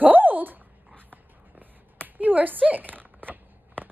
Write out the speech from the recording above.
Cold? You are sick.